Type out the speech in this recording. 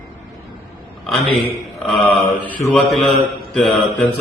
आणि सुरुवातीला त्यांचं.